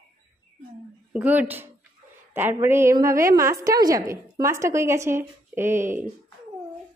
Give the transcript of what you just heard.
Good. তারপরে এরমভাবে মাছটাও যাবে। মাছটা কই গেছে? এই।